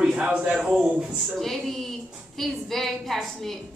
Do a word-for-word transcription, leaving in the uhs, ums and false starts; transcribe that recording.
How's that whole facility? J D, he's very passionate.